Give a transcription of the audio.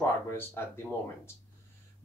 Progress at the moment.